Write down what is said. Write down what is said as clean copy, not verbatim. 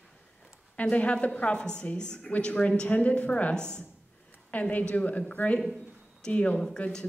And they have the prophecies, which were intended for us, and they do a great deal of good to